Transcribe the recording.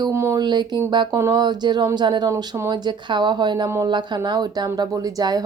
কেউ মরলে কিংবা কোনো যে রমজানের অনেক সময় যে খাওয়া হয় না মোল্লা খানা, ওইটা আমরা বলি যাই।